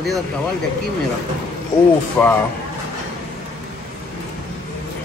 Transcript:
Salida cabal de aquí, mira. Ufa.